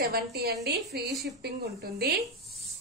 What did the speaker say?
70 అండి, free shipping ఉంటుంది.